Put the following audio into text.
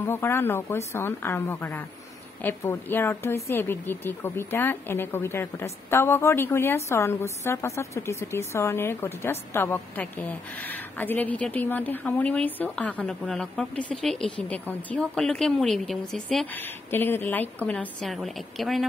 কৰা, নকৈ চন আৰম্ভ কৰা। এপোড, ইয়াৰ অৰ্থ হৈছে এবিধ গীতি কবিতা। এনে কবিতাৰ একোটা স্তৱকৰ দীঘলীয়া চৰণগুচ্ছৰ পাছত চুটি চুটি চৰণেৰে গঠিত স্তৱক থাকে। আজিলৈ ভিডিঅ'টো ইমানতে সামৰণি মাৰিছোঁ। অহা খণ্ডত পুনৰ লগ পোৱাৰ প্ৰতিশ্ৰুতিৰে এইখিনিতে কওঁ, যিসকল লোকে মোৰ এই ভিডিঅ' চাইছে তেওঁলোকে যাতে লাইক, কমেণ্ট আৰু শ্বেয়াৰ কৰিবলৈ একেবাৰে।